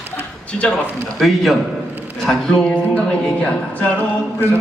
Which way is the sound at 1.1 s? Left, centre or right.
Centre.